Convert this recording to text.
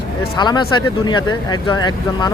এই সালামের চাইতে দুনিয়াতে একজন মানুষ।